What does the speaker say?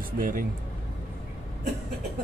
Bearing.